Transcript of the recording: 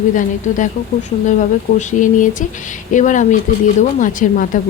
অসুবিধা নেই। তো দেখো খুব সুন্দরভাবে কষিয়ে নিয়েছি। এবার আমি এতে দিয়ে দেবো মাছের মাথাগুলো।